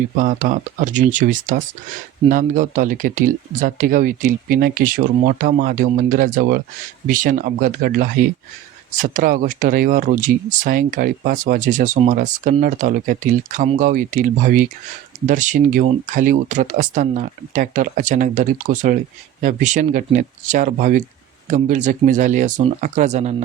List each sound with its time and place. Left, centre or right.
0.2 s speech: right